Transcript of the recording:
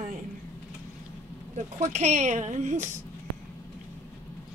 The quick hands.